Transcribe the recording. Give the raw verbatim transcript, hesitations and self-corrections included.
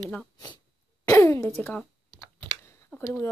근데 제가 아 그리고.